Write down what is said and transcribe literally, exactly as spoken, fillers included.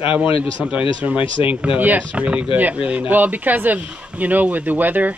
I want to do something like this for my sink, though. Yeah. That's really good. Yeah. Really nice. Well, because of, you know, with the weather.